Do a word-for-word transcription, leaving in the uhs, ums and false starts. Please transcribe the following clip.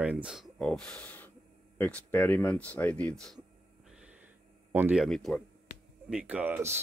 Kind of experiments I did on the Amithlon, because.